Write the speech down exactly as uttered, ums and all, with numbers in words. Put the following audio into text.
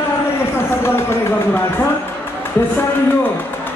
यस्ता शब्दलाई प्रयोग गर्नुभएको छ। त्यसकारण यो।